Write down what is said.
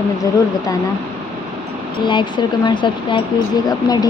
में ज़रूर बताना। Like, share, comment, subscribe कीजिएगा। अपना।